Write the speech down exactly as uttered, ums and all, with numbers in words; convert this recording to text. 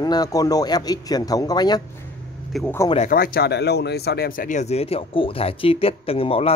Kondo ép ích truyền thống các bác nhé. Thì cũng không phải để các bác chờ đợi lâu nữa, sau đây em sẽ đi giới thiệu cụ thể chi tiết từng mẫu.